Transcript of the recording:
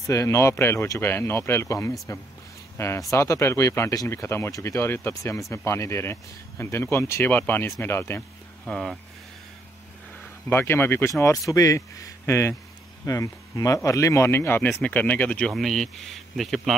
9 अप्रैल हो चुका है। 9 अप्रैल को हम इसमें 7 अप्रैल को ये प्लांटेशन भी ख़त्म हो चुकी थी और तब से हम इसमें पानी दे रहे हैं। दिन को हम 6 बार पानी इसमें डालते हैं। बाकी हम अभी कुछ ना, और सुबह अर्ली मॉर्निंग आपने इसमें करने के तो जो हमने ये देखिए प्लांट।